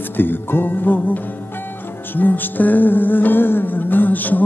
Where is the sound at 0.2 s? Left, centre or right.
Left.